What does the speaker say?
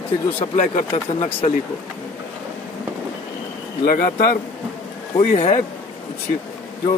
थे जो सप्लाई करता था नक्सली को। लगातार कोई है कुछ जो।